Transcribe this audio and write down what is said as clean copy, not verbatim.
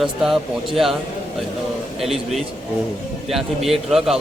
રસ્તા પહોંચ્યા Alice bridge, ત્યાંથી બે ટ્રક.